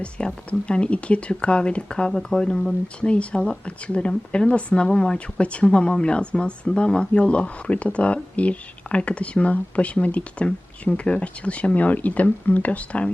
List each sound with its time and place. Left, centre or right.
0.0 s speech: left
3.0 s speech: left